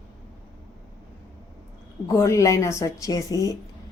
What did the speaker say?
Gold liners వచ్చేసి.